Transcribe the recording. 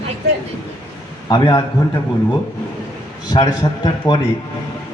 আমি আধ ঘন্টা বলবো, 7:30টার পরে।